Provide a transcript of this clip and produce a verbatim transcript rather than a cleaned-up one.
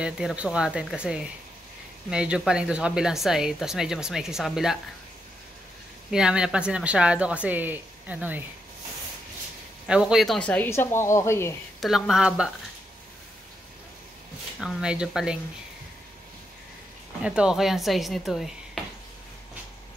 Hirap sukatin kasi medyo paling doon sa kabilang side, tapos medyo mas maiksi sa kabila. Hindi namin napansin na masyado kasi ano eh. Ewan ko itong isa. Yung isa mukhang okay eh. Ito lang mahaba. Ang medyo paling. Ito okay ang size nito eh.